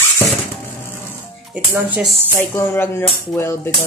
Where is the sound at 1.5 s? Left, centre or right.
Centre.